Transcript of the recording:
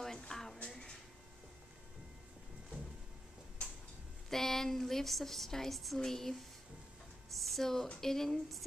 An hour. Then leave subsidized leaf. So it in.